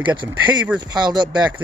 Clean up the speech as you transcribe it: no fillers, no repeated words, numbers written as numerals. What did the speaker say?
We got some pavers piled up back